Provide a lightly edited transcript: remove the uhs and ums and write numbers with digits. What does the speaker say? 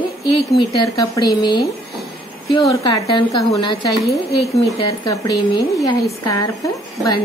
1 metre कपड़े में, pure cotton का होना चाहिए। 1 मीटर कपड़े में यह स्कार्फ बन।